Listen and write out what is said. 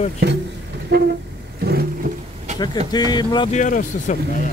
Čekaj, ti mladi Erose sad.